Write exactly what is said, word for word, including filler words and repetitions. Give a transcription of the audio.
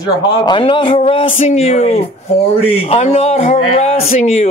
Your hobby. I'm not harassing you. forty. I'm not harassing you.